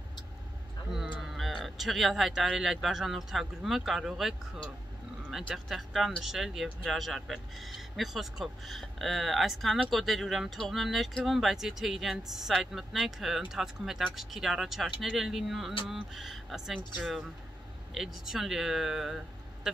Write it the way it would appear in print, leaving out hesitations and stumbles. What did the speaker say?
չեղյալ հայտարարել այդ բաժանորդագրումը, կարող եք այնտեղ տեղ կա նշել եւ հրաժարվել։ Մի խոսքով, այսքանը կոդեր ուրեմն թողնում եմ ներքևում, բայց եթե իրենց սայթ մտնեք, ընթացքում հետաքրքիր առաջարկներ են լինում, ասենք, էդիցիոն։